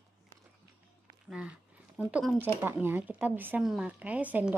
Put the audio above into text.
Nah, untuk mencetaknya kita bisa memakai sendok.